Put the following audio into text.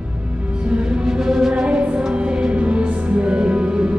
Turn the lights off in this place.